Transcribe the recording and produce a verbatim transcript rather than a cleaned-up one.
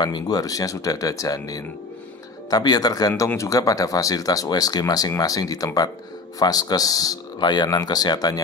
Minggu harusnya sudah ada janin. Tapi ya tergantung juga pada fasilitas U S G masing-masing di tempat faskes layanan kesehatannya.